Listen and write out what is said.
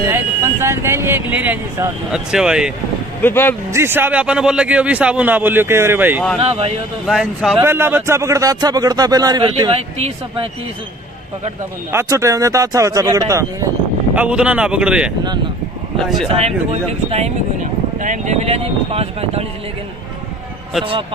पंचायत का एक ले रहा जी साहब। अच्छा भाई, जिस हिसाब अपन बोल लगे अभी साबु ना बोलियो कई बार भाई। ना भाई, वो तो पहला बच्चा पकड़ता, अच्छा पकड़ता पहला नहीं भर्ती भाई 30-35 पकड़ता बंदा, अच्छा टाइम देता, अच्छा बच्चा पकड़ता, अब उतना ना पकड़ रहे हैं ना ना। अच्छा टाइम तो कोई फिक्स टाइम ही कोई ना, टाइम दे मिला जी 5:45, लेकिन अच्छा।